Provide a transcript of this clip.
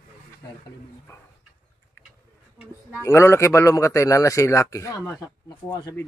Ngano na kay balo mga tay nana si laki. Na, nakuha sa.